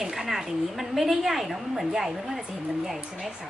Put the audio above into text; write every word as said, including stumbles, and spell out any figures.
เห็นขนาดอย่างนี้มันไม่ได้ใหญ่เนาะมันเหมือนใหญ่เพื่อนๆอาจจะเห็นมันใหญ่ใช่ไหมสาว